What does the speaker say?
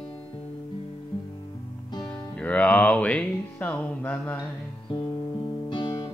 You're always on my mind.